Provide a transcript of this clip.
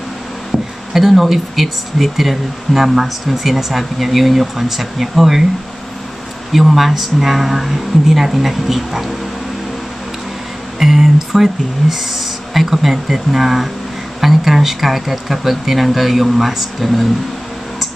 I don't know if it's literal na mask yung sinasabi niya, yun yung concept niya, or yung mask na hindi natin nakikita. And for this, I commented na uncrush kagad kapag tinanggal yung mask, ganun.